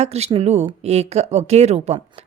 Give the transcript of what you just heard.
కృష్ణులు ఒకే రూపం.